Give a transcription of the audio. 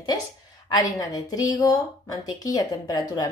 Harina de trigo, mantequilla a temperatura